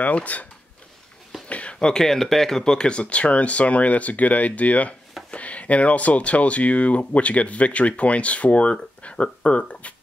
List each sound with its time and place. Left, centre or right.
0.0 s speech: left
1.5 s a sound: left
2.0 s speech: centre; by 9.9 s left